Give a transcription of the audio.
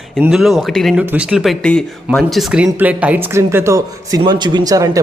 ఇందులో 1-2 ట్విస్టులు పెట్టి మంచి screen play, tight screen ప్లేతో సినిమాని చూపించారంటే.